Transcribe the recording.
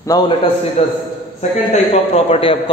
Now let us see the second type of property of.